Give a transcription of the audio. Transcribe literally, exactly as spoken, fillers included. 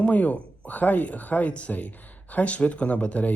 Думаю, хай, хай цей, хай швидко на батарею.